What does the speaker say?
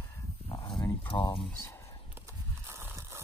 Not have any problems.